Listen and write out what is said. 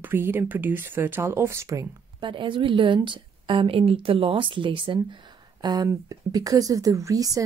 Breed and produce fertile offspring. But as we learned in the last lesson, because of the